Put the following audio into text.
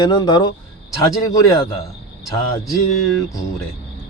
바로 자질구레하다. 자질구레.